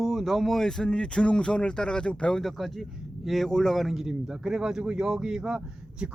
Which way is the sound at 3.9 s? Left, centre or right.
Centre.